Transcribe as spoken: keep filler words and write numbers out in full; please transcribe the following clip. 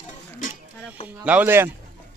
Lau len.